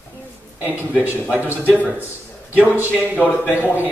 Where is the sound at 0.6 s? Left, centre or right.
Right.